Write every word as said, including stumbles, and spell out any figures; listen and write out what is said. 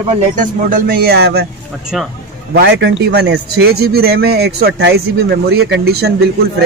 Latest model में ये आया हुआ है। अच्छा। Y twenty one S, छह G B RAM है, एक सौ अट्ठाईस G B memory है, कंडीशन बिल्कुल।